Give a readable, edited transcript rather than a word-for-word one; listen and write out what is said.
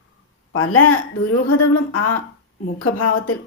പല ദുരൂഹതകളും ആ മുഖഭാവത്തിൽ.